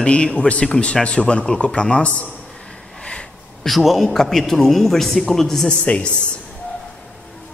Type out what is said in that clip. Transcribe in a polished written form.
Ali o versículo que o missionário Silvano colocou para nós. João capítulo 1, versículo 16.